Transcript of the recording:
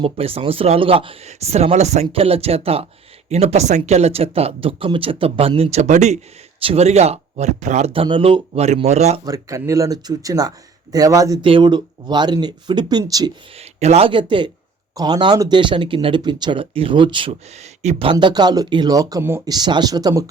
30 సంవత్సరాలుగా శ్రమల సంఖ్యల చేత, ఇనుప సంఖ్యల చేత, దుఃఖము చేత బంధించబడి చివరిగా వారి ప్రార్థనలు, వారి మొర్ర, వారి కన్నీళ్లను చూచిన దేవాది దేవుడు వారిని విడిపించి ఎలాగైతే కనాను దేశానికి నడిపించాడో, ఈరోజు ఈ బంధకాలు, ఈ లోకము, ఈ శాశ్వతము.